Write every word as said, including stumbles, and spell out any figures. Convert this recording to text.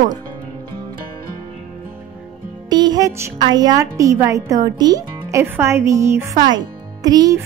T H I R T Y thirty, F I V E five, three.